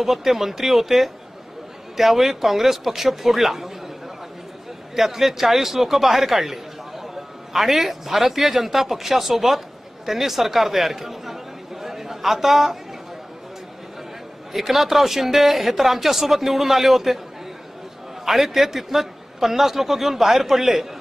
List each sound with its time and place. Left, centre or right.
0.0 s a man's voice: centre
4.9 s a man's voice: centre
14.5 s a man's voice: centre
18.2 s a man's voice: centre